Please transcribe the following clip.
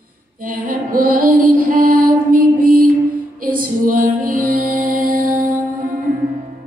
That what he'd have me be is who I am.